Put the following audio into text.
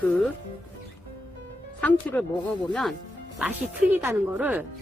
그 상추를 먹어보면 맛이 틀리다는 거를.